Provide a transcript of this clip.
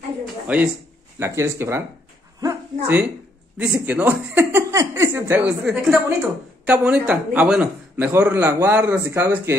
Oye, ¿la quieres quebrar? No. ¿Sí? Dice que no. Dice, te gusta. Es que está bonito. Está bonita. Ah, bueno, mejor la guardas y cada vez que